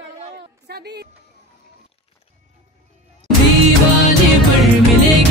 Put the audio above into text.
सभी।